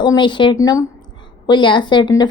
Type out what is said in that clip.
ഉമേഷ് ചേട്ടനും ഉല്ലാസേട്ടന്റെ.